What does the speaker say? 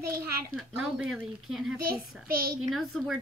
They had No, Bailey, you can't have this pizza. Big. He knows the word.